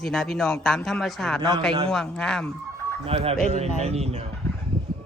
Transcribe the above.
สินะพี่น้องตามธรรมชาติเนาะไก่งวงงาม Not have very Very nice. many now.